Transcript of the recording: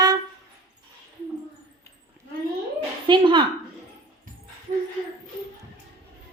ಸಿಂಹ.